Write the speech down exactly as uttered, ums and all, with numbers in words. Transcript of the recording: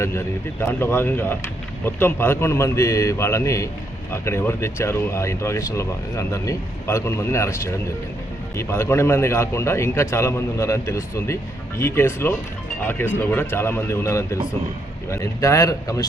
జరిగింది. దాంట్లో భాగంగా మొత్తం పదకొండు మంది వాళ్ళని అక్కడ ఎవరు తెచ్చారు, ఆ ఇంట్రాగేషన్లో భాగంగా అందరినీ పదకొండు మందిని అరెస్ట్ చేయడం జరిగింది. ఈ పదకొండు మంది కాకుండా ఇంకా చాలామంది ఉన్నారని తెలుస్తుంది. ఈ కేసులో, ఆ కేసులో కూడా చాలామంది ఉన్నారని తెలుస్తుంది. ఇవన్నీ ఎంటైర్ కమిషనర్.